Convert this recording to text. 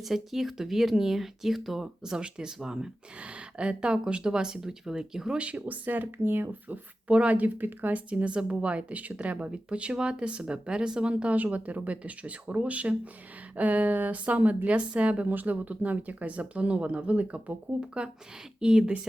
Ті, хто вірні, ті, хто завжди з вами. Також до вас ідуть великі гроші у серпні. В пораді в підкасті не забувайте, що треба відпочивати, себе перезавантажувати, робити щось хороше саме для себе, можливо, тут навіть якась запланована велика покупка. І 10